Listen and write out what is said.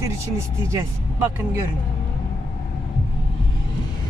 İçin isteyeceğiz. Bakın görün.